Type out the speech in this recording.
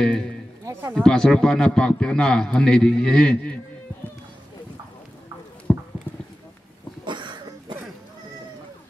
I pastor pa na pakpiakna hon nei ding hi.